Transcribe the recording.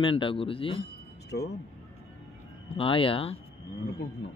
సిమెంటా Guruji? Stone. రాయా? అనుకుంటున్నాం.